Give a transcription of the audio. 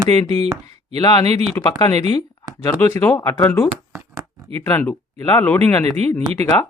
అంటే ఏంటి, ఇలా అనేది ఇటు పక్క అనేది జర్దోసితో అట్రండు ఇట్రండు ఇలా లోడింగ్ అనేది నీట్గా.